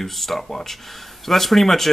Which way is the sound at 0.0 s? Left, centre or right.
Centre.